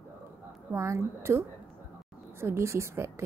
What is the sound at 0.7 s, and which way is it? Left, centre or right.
A woman's voice, right.